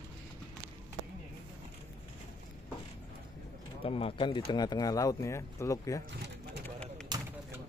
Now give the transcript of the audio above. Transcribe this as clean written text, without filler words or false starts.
Kita makan di tengah-tengah laut nih ya, teluk ya.